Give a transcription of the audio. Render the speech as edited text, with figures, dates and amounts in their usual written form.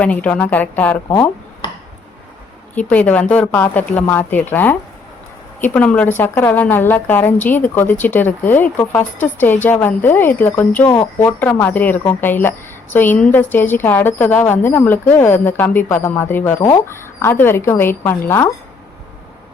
பண்ணிக்கிட்டோன்னா கரெக்டாக இருக்கும். இப்போ இதை வந்து ஒரு பாத்திரத்தில் மாற்றிடுறேன். இப்போ நம்மளோட சர்க்கரைலாம் நல்லா கரைஞ்சி இது கொதிச்சிட்டு இருக்குது. இப்போ ஃபஸ்ட்டு ஸ்டேஜாக வந்து இதில் கொஞ்சம் ஓட்டுற மாதிரி இருக்கும் கையில். ஸோ இந்த ஸ்டேஜுக்கு அடுத்ததாக வந்து நம்மளுக்கு இந்த கம்பி பதம் மாதிரி வரும். அது வரைக்கும் வெயிட் பண்ணலாம்.